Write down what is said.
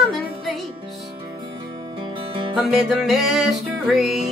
Commonplace amid the mystery.